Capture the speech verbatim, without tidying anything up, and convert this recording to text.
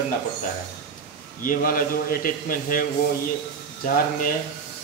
करना पड़ता है। ये वाला जो अटैचमेंट है वो ये जार में।